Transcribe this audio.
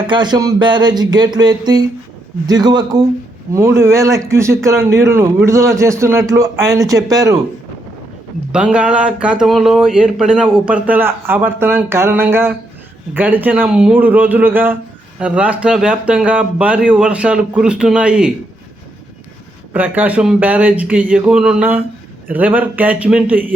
ప్రకాశం barrage గేట్లు ఎత్తి దిగువకు 3000 క్యూసెక్కుల నీరును విడుదల చేస్తున్నట్లు ఆయన చెప్పారు. బంగాళాఖాతంలో ఏర్పడిన ఉపరితల ఆవర్తనం కారణంగా గడిచిన 3 రోజులుగా రాష్ట్ర వ్యాప్తంగా భారీ వర్షాలు కురుస్తున్నాయి. ప్రకాశం బ్యారేజ్కి ఎగువనున్న రివర్ క్యాచ్మెంట్.